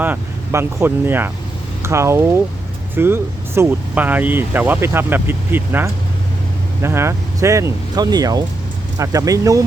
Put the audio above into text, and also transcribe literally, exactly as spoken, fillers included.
บางคนเนี่ยเขาซื้อสูตรไปแต่ว่าไปทำแบบผิดๆนะ นะฮะเช่นข้าวเหนียวอาจจะไม่นุ่ม